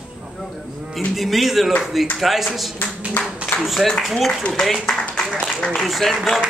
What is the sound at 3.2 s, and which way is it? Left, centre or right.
Speech, left.